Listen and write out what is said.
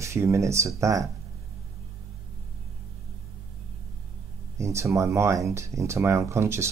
A few minutes of that into my mind, into my unconscious.